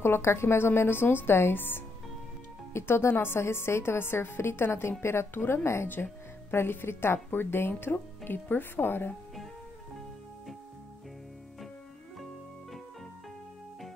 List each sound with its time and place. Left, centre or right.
0.0 s a woman's voice: left
5.9 s speech: left